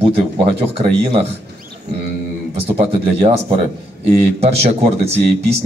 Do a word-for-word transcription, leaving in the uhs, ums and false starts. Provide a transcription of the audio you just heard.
Бути в багатьох країнах, виступати для діаспори. І перші акорди цієї пісні.